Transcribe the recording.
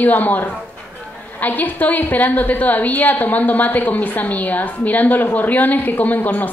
Amor. Aquí estoy esperándote todavía, tomando mate con mis amigas, mirando los gorriones que comen con nosotros.